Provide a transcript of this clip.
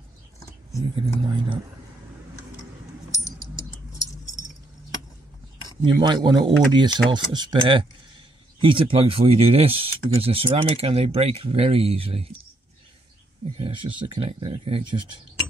You get it lined up. You might want to order yourself a spare heater plug before you do this, because they're ceramic and they break very easily. Okay, that's just the connector. Okay, just